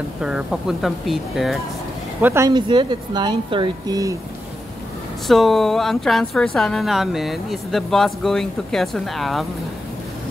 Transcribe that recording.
Center, papuntang PITX. What time is it? It's 9:30. So, ang transfer sana namin is the bus going to Quezon Ave.